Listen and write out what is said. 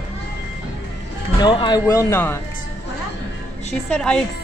No, I will not. What happened? She said I